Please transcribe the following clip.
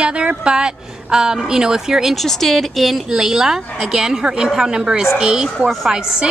Other, but you know, if you're interested in Layla, again, her impound number is A456.